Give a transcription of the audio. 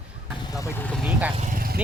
เราไปดูตรงนี้กัน